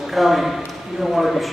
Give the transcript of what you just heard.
County, you don't want to be